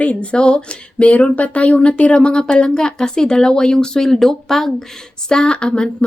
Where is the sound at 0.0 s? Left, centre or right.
Left; by 4.9 s centre.